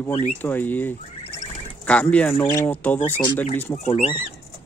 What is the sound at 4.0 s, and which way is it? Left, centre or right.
Speech, centre.